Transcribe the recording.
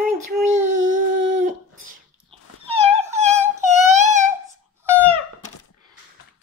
Sweet.